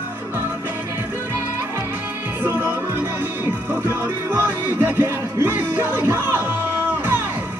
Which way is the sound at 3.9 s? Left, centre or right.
Right.